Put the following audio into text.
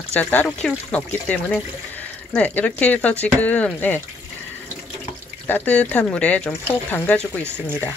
각자 따로 키울 수는 없기 때문에. 네, 이렇게 해서 지금 네, 따뜻한 물에 좀 푹 담가주고 있습니다.